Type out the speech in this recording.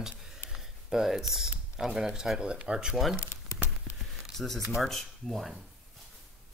But I'm going to title it March 1. So this is March 1.